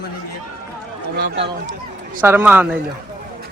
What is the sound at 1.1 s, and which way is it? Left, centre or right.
Speech, right.